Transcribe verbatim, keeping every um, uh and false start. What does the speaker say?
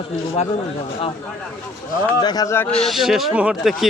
দেখা যাক শেষ মুহূর্তে কি।